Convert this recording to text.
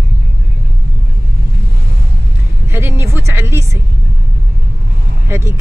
هذه ال niveau تاع ال lycée، هذه.